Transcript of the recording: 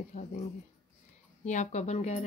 दिखा देंगे। ये आपका बन गया।